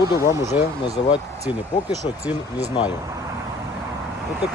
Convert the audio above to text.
Буду вам вже називати ціни. Поки що цін не знаю. Ось.